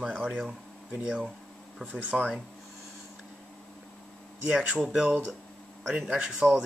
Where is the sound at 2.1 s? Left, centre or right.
Centre.